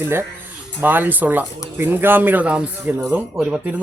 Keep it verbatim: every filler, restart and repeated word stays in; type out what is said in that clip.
Balance ഉള്ള പിൻഗാമികൾ താമസിക്കുന്നതും ഒരു പത്തിരുന്നൂറ്.